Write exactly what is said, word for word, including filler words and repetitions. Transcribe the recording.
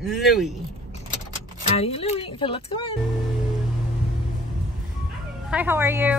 Louie. Addie and Louie. Okay, let's go in. Hi, how are you?